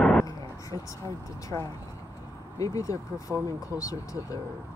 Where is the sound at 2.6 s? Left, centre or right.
Left.